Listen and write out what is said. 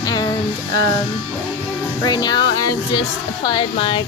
And right now I've just applied my